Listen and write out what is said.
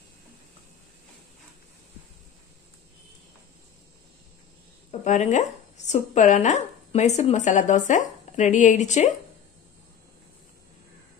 இப்போ பாருங்க, சூப்பரான மைசூர் மசாலா தோசை ரெடி ஆயிடுச்சு.